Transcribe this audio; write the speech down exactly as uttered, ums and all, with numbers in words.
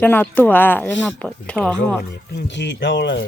Cho nó tua, cho nó bật thò họ. Đâu là.